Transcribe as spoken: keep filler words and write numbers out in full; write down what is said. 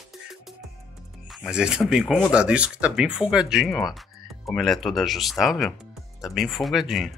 Mas ele tá bem incomodado. Isso que tá bem folgadinho, ó. Como ele é todo ajustável, tá bem folgadinho.